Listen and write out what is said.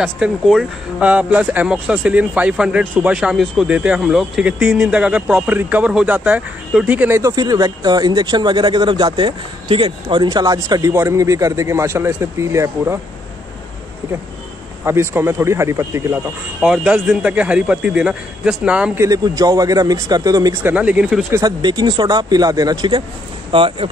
Aston cold plus amoxicillin 500 सुबह शाम इसको देते हैं हम लोग, ठीक है। 3 दिन तक अगर प्रॉपर रिकवर हो जाता है तो ठीक है, नहीं तो फिर इंजेक्शन वगैरह की तरफ जाते हैं, ठीक है। और इंशाल्लाह आज इसका डिवॉर्मिंग भी कर देंगे, माशाल्लाह इसने पी लिया है पूरा, ठीक है। अब इसको मैं थोड़ी हरी पत्ती खिलाता हूँ और 10 दिन तक हरी पत्ती देना, जस्ट नाम के लिए कुछ जौ वगैरह मिक्स करते हो तो मिक्स करना, लेकिन फिर उसके साथ बेकिंग सोडा पिला देना, ठीक है।